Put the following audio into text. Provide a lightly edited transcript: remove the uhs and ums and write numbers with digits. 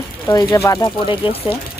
তো এই যে বাধা পড়ে গেছে।